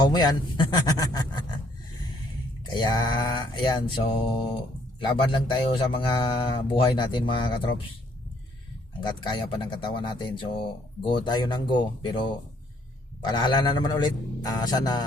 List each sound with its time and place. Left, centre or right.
0.0 s a man's voice: centre
2.7 s speech: centre
9.0 s a man's voice: centre